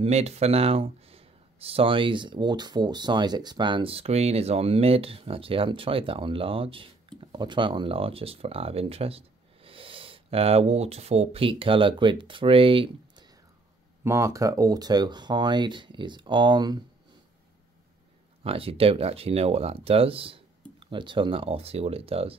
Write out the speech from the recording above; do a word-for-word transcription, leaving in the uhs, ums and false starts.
Mid for now. Size, waterfall size expand screen is on mid. Actually, I haven't tried that on large. I'll try it on large just for out of interest. Uh, waterfall peak color grid three. Marker auto hide is on. I actually don't actually know what that does. I'm gonna turn that off, see what it does.